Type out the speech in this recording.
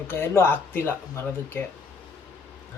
ಕೈಯಲ್ಲೂ ಆಗ್ತಿಲ್ಲ ಬರೋದಕ್ಕೆ.